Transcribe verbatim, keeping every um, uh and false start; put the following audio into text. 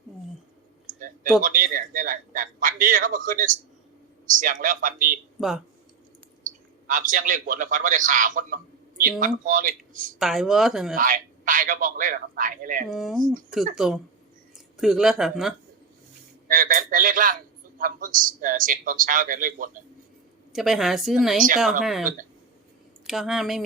แต่แต่คนนี้เนี่ยได้หลายแต่ฝันดีครับเมื่อคืนนี้เสียงแล้วฝันดี บ่ อาบเสียงเลขบทแล้วฝันว่าได้ขาคนเนาะมีดฟันคอเลย ตายบ่ซั่นน่ะ ตายตายก็มองเลยเหรอครับตายให้แรง อืมถูกตรงถูกแล้วค่ะเนาะ เออแต่แต่เลขล่างทำเพิ่งเอ่อเสร็จตอนเช้าแต่เลขบนเนี่ย จะไปหาซื้อไหน เสียง เก้าห้า ขึ้นเนี่ย เก้าห้าไม่